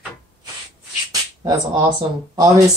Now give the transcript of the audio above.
That's awesome. Obviously,